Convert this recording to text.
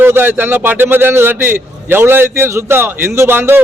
होत आहे. त्यांना पाठिंबा देण्यासाठी येवला येथील सुद्धा हिंदू बांधव.